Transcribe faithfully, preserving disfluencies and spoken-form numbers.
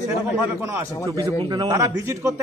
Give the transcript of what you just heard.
সেরকম ভাবে কোনো আসে, তারা ভিজিট করতে।